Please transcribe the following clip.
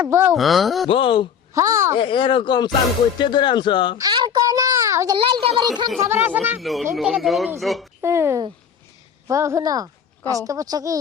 বউ। বউ? হ্যাঁ। এরকম চান করতে ধরে আনছ? আর কয় না, ওই যে লালটা বাড়ি খান সাবার আছে না, এখান থেকে ধরে নিয়েছি। বউ শুনো, আজকে বুঝছো কি?